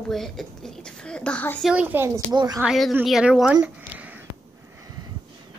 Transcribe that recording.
The ceiling fan is more higher than the other one.